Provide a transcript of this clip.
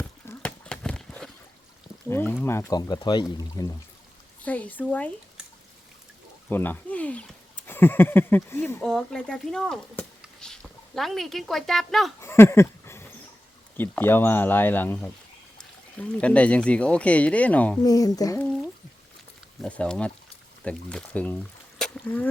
ยังมากล่องกระท้อยอีกเห็นบ่ ใส่สวย พุ่นน่ะ ยิ้มออกเลยจ้ะพี่น้อง หลังนี้กินก๋วยจับเนาะ กินเตี๋ยวมาหลายหลังครับ กันได้จังซี่ก็โอเคอยู่เด้เนาะ แม่นจ้ะ แล้วเสามาตึกดึกครึ่ง